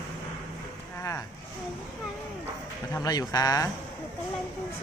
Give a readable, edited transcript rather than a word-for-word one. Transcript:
ค่ะ มาทำอะไรอยู่คะ หนูกำลังกิน